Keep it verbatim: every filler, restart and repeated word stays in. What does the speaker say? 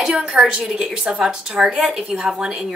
I do encourage you to get yourself out to Target if you have one in your